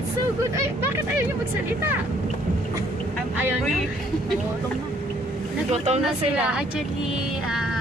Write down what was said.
So good. Ay, bakit ayaw niyo magsalita? I'm Ayaw niyo? Gutom na. Gutom na sila. Actually,